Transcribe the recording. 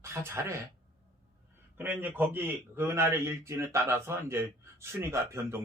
다 잘해. 그래 이제 거기 그날의 일진에 따라서 이제 순위가 변동.